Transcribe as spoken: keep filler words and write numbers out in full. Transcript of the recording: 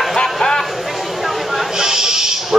Shh. We're